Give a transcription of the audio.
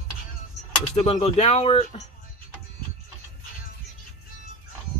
We're still gonna go downward.